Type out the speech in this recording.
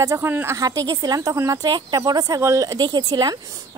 যখন হাটে গেছিলাম তখন মাত্র একটা বড় ছাগল দেখেছিলাম।